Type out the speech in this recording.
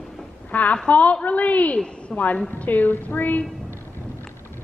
Half halt release. 1, 2, 3.